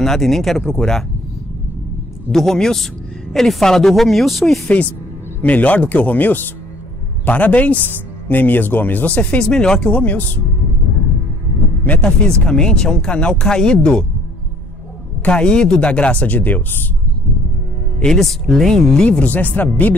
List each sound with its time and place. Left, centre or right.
0.0 s a woman's voice: centre
2.3 s a woman's voice: centre
5.4 s speech: left
9.5 s speech: centre
9.9 s speech: left
11.8 s speech: left
12.3 s speech: centre
15.2 s speech: centre
16.3 s speech: left
18.0 s speech: centre
19.0 s speech: left